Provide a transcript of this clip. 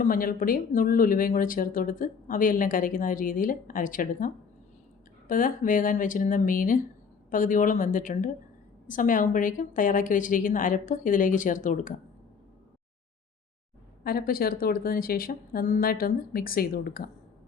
മഞ്ഞൾപ്പൊടിയും നുള്ളുലുവയും കൂടെ ചേർത്ത് കൊടുത്ത് അവയെല്ലാം കരയ്ക്കുന്ന രീതിയിൽ അരച്ചെടുക്കാം. അപ്പോൾ ഇതാ വേകാൻ വെച്ചിരുന്ന മീൻ പകുതിയോളം വെന്തിട്ടുണ്ട്. സമയമാകുമ്പോഴേക്കും തയ്യാറാക്കി വെച്ചിരിക്കുന്ന അരപ്പ് ഇതിലേക്ക് ചേർത്ത് കൊടുക്കാം. അരപ്പ് ചേർത്ത് കൊടുത്തതിന് ശേഷം നന്നായിട്ടൊന്ന് മിക്സ് ചെയ്ത് കൊടുക്കാം.